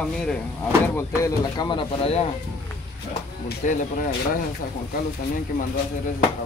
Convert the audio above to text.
Mire, a ver, voltéele la cámara para allá. Voltéele para allá. Gracias a Juan Carlos también que mandó a hacer ese trabajo.